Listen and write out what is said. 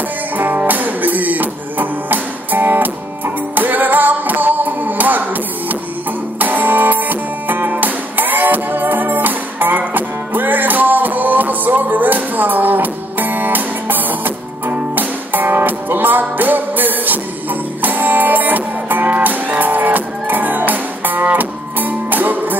In the evening, then I'm on my knees. Well, you know I'm oh so grateful for my government chief. Government.